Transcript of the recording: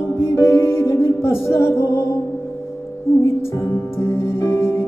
Vivir en el pasado un instante.